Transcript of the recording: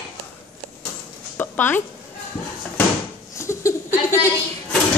Bonnie? I'm ready.